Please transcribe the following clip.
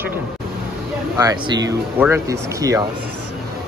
Chicken. All right, so you order at these kiosks.